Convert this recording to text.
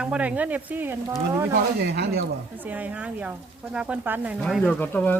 บ่ได้เงิน FC เห็นบ่ วันนี้พอแล้วใช่หางเดียวบ่ เพิ่นสิให้หางเดียวเพิ่นว่าเพิ่นฝันหน่อย หางเดียวกับตะวัน